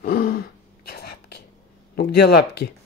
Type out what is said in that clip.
Где лапки? Ну где лапки?